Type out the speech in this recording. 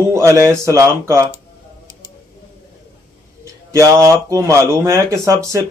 अलैहिस्सलाम का। क्या आपको मालूम है कि सबसे